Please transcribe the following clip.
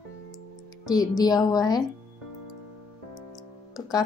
दिया हुआ है। तो काफ़ी।